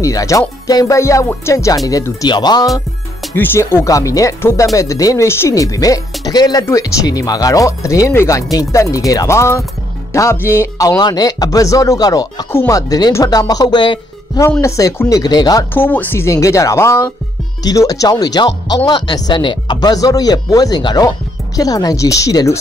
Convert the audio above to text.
နေတာကြောင့် ပြိုင်ဘက်ရဖို့ကြန့်ကြာနေတဲ့သူတယောက်ပါ။ ယူရှင်အိုကာမီနဲ့ထိုးသက်မဲ့သတင်းတွေရှိနေပေမဲ့ တကယ်လက်တွေ့အခြေအနေမှာကတော့ သတင်းတွေကငြိမ်သက်နေခဲ့တာပါ။ ဒါအပြင် အောင်လာနဲ့အဘဇော့တို့ကတော့ အခုမှသတင်းထွက်တာမဟုတ်ပဲ 2020ခုနှစ်ကတည်းကထိုးဖို့စီစဉ်ခဲ့ကြတာပါ။ ဒီလိုအကြောင်းတွေကြောင့် အောင်လာအန်ဆန်းနဲ့အဘဇော့တို့ရဲ့ပွဲစဉ်ကတော့ ဖြစ်လာနိုင်ခြေရှိတယ်လို့